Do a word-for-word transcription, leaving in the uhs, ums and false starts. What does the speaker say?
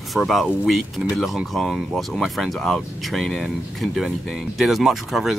For about a week in the middle of Hong Kong, whilst all my friends were out training, couldn't do anything. Did as much recovery as